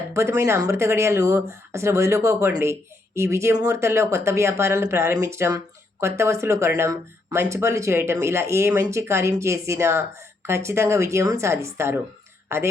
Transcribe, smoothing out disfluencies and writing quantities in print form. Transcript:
అద్భుతమైన అమృత గడియలు అసలు వదులుకోకండి. ఈ విజయ ముహూర్తంలో కొత్త వ్యాపారాలను ప్రారంభించడం, కొత్త వస్తువులు కొనడం, మంచి పనులు చేయటం, ఇలా ఏ మంచి కార్యం చేసినా ఖచ్చితంగా విజయం సాధిస్తారు. అదే.